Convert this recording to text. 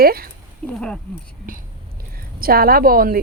చాలా బాగుంది.